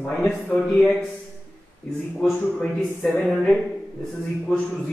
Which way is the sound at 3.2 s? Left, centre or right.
Centre.